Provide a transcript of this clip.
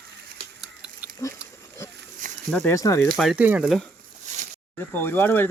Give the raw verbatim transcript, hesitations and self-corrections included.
എന്താ ടേസ്റ്റ് അറിയാം. ഇത് പഴുത്ത് കഴിഞ്ഞുണ്ടല്ലോ, ഇതിപ്പോൾ ഒരുപാട് പഴുത്ത്.